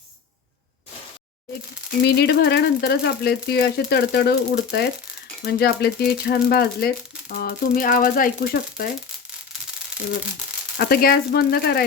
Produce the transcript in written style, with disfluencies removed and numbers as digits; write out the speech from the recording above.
एक मिनिटभरानंतरच आपले तीळ असे तडतड उडतायत, म्हणजे आपले तीळ छान भाजलेत. तुम्ही आवाज ऐकू शकताय. हे बघा. आता गॅस बंद करायचा.